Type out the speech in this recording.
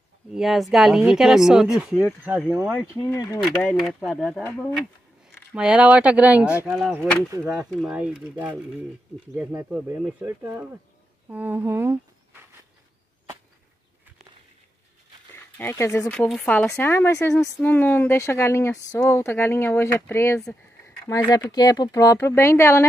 E as galinhas que era solta. De cerco, fazia uma hortinha de uns 10 metros quadrados, tá bom. Mas era horta grande. A hora que a lavoura não precisasse mais, não tivesse mais problema, e soltava. Uhum. É que às vezes o povo fala assim, ah, mas vocês não deixam a galinha solta, a galinha hoje é presa. Mas é porque é pro próprio bem dela, né?